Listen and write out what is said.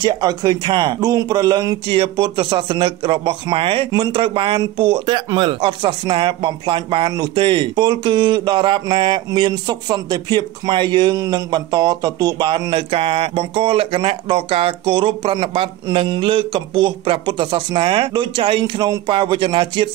ជាក់ឲ្យឃើញថា ដួងព្រលឹងជាពុទ្ធសាសនិករបស់ខ្មែរមិនត្រូវបានពួកតាក់មិលអត់សាសនាបំផ្លាញបាននោះទេ ពោលគឺដរាបណាមានសុខសន្តិភាព ខ្មែរយើងនឹងបន្តទទួលបាននៅការបង្កលក្ខណៈដល់ការគោរពប្រណិប័តនិងលើកកម្ពស់ព្រះពុទ្ធសាសនា ដូចចែងក្នុងបាវចនាជាតិ។